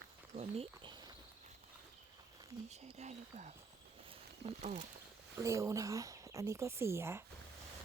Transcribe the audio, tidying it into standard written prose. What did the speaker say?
ตัวนี้ อันนี้ใช้ได้หรือเปล่า มันออกเร็วนะคะ อันนี้ก็เสีย